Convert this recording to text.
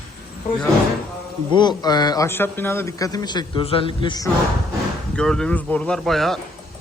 Projemizin Bu ahşap binada dikkatimi çekti. Özellikle şu gördüğümüz borular bayağı